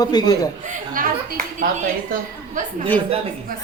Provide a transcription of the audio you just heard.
पप्पी घे गं. लाजते ती. आता इथं बस ना. झालं की.